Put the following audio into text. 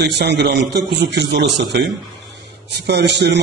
80 gramlık da kuzu pirzola satayım. Siparişlerimi